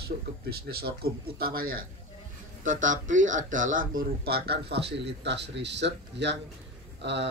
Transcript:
Masuk ke bisnis sorghum utamanya, tetapi adalah merupakan fasilitas riset yang